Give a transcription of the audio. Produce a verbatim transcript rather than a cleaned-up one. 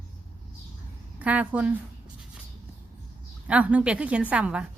ค่ะคุณ เอ้าหนึ่งแปดคือเขียนซ้ำวะ